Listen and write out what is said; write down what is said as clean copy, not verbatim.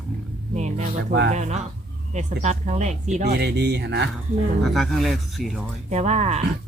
แม่นแล้วก็ถูกแล้วเนาะแต่สตาร์ทครั้งแรก 400 ดีได้ดีหั้นนะ แม่น สตาร์ทครั้งแรก 400 แต่ว่า